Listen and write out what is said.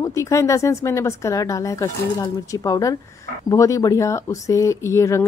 तीखा in the sense मैंने बस कलर डाला है कश्मीरी लाल मिर्ची पाउडर, बहुत ही बढ़िया उससे ये रंग।